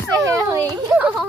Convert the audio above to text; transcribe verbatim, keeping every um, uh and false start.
Fairly.